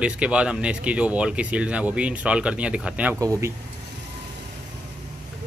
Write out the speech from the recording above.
इसके बाद हमने इसकी जो वॉल की सील्ड हैं वो भी इंस्टॉल कर दी हैं, दिखाते हैं आपको वो भी।